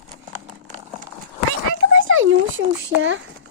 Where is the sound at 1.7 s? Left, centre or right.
Right.